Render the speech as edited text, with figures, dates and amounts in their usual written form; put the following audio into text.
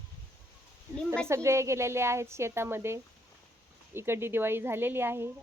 तर सगळे गेलेले आहेत शेतामध्ये. इकडली दिवाळी झालेली आहे.